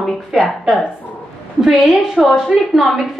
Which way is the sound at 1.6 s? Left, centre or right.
Centre.